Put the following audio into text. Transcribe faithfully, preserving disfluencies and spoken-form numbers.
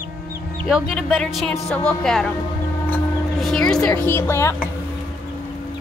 You'll get a better chance to look at them. Here's their heat lamp.